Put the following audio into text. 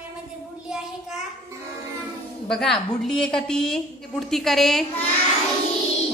मध्ये बुडली आहे का? बघा, बुडली आहे का ती? बुडती का रे?